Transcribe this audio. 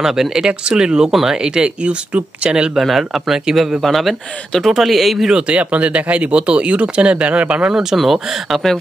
বানাবেন। এটা actually logo না, এটা YouTube channel banner আপনারা কিভাবে বানাবেন তো টোটালি এই ভিডিওতে আপনাদের দেখাই দিব। তো YouTube channel banner বানানোর জন্য আপনাকে